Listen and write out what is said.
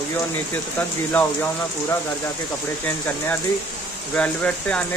और नीचे से तक गीला हो गया हूँ मैं पूरा। घर जाके कपड़े चेंज करने हैं। अभी वेलवेट से आने।